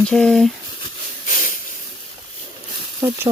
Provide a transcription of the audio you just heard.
Chứ có.